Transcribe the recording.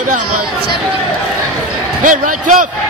Down, bud. Hey, right tough.